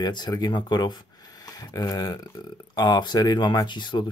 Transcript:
Sergej Makarov. A v sérii 2 má číslo.